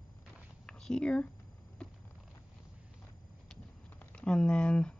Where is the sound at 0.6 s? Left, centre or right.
Centre.